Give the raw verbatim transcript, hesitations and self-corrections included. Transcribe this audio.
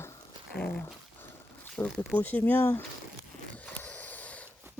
자, 이렇게 보시면.